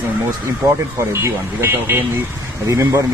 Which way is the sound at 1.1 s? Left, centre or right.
Right.